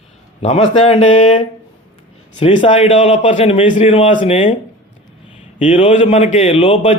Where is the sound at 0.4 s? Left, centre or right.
Left.